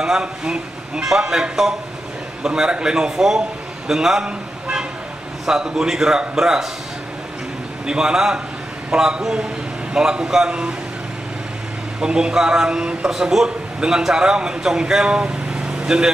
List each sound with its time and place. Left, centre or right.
0.0 s a man's voice: centre
7.8 s a man's voice: centre
12.0 s a man's voice: centre